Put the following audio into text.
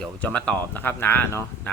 ดี๋ยวจะมาตอบนะครับนะเนาะนะ